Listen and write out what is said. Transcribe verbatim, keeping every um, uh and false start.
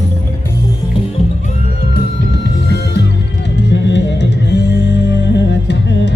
ชะเออชะเออ